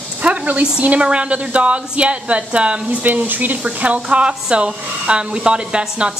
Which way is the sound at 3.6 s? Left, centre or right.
Right.